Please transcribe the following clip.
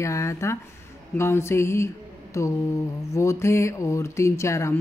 आया था गांव से ही, तो वो थे और 3-4 हम।